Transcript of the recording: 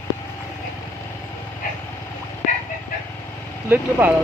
ลึกหรือเปล่า?